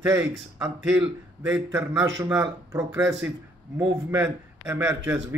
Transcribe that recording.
Takes until the international progressive movement emerges.